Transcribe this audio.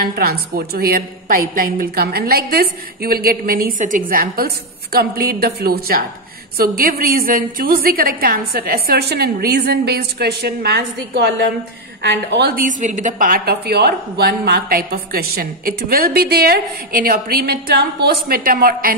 And transport. So here pipeline will come, and like this you will get many such examples. Complete the flow chart. So give reason, choose the correct answer, assertion and reason based question, match the column, and all these will be the part of your 1 mark type of question. It will be there in your pre-midterm, post-midterm or